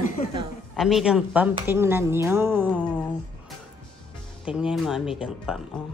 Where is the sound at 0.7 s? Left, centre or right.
Centre.